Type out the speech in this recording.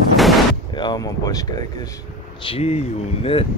Ja man boys, kijk eens. G-Unit.